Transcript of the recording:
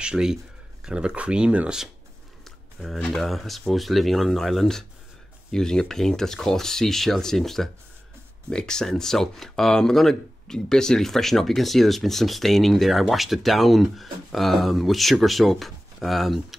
Actually kind of a cream in it. And I suppose living on an island using a paint that's called seashell seems to make sense. So I'm going to basically freshen up. You can see there's been some staining there. I washed it down with sugar soap.